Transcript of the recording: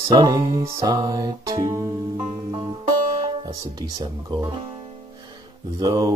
Sunny side too. That's the D7 chord. Though.